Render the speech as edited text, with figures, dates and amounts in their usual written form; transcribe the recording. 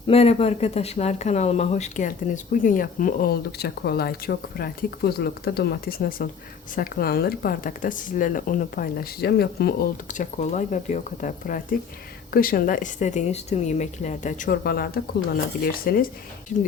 Merhaba arkadaşlar, kanalıma hoş geldiniz. Bugün yapımı oldukça kolay, çok pratik buzlukta domates nasıl saklanılır bardakta sizlerle onu paylaşacağım. Yapımı oldukça kolay ve bir o kadar pratik. Kışında istediğiniz tüm yemeklerde, çorbalarda kullanabilirsiniz. Şimdi